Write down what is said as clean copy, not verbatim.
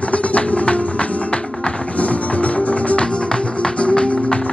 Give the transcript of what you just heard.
(no speech)